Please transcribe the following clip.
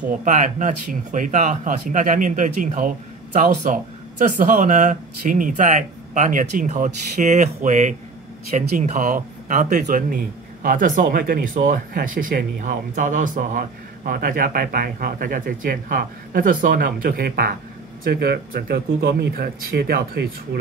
伙伴，那请回到好，请大家面对镜头招手。这时候呢，请你再把你的镜头切回前镜头，然后对准你啊。这时候我会跟你说，谢谢你哈，我们招招手哈，好，大家拜拜哈，大家再见哈。那这时候呢，我们就可以把这个整个 Google Meet 切掉退出了。